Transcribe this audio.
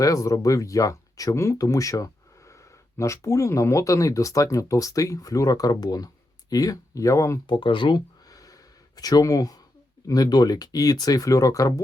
Це зробив я. Чому? Тому що на шпулю намотаний достатньо товстий флюрокарбон. І я вам покажу, в чому недолік. І цей флюрокарбон.